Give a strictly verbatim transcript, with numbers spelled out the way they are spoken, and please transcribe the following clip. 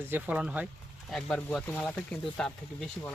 যে ফলন হয় একবার গুয়াতেমালাতে কিন্তু তার থেকে বেশি ফলন।